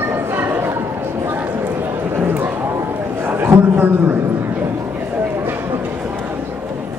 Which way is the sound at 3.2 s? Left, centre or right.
Right.